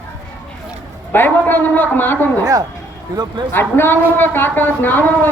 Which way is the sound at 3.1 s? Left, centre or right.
Right.